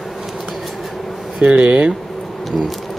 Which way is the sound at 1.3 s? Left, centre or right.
Right.